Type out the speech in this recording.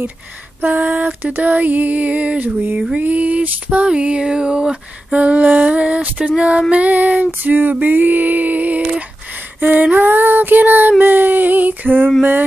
Back to the years we reached for you, alas, 'twas not meant to be. And how can I make amends?